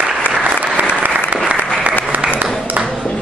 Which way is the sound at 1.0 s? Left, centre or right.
Right.